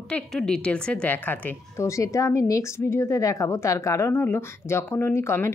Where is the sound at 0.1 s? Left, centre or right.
Centre.